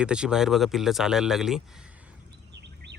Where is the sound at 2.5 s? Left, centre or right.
Right.